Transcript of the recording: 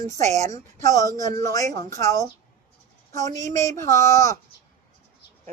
แสนเท่ากับเงินร้อยของเขา เท่านี้ไม่พอ